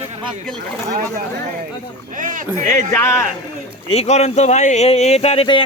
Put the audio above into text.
এই যা এই করেন তো ভাই, এটার এটা।